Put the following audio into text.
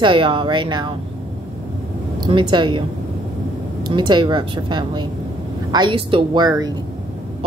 Tell y'all right now. Let me tell you. Let me tell you, Rapture family. I used to worry.